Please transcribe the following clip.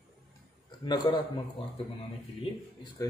नकारात्मक वाक्य बनाने के लिए इसका।